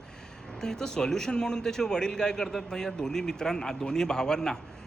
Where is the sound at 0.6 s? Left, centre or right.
Centre.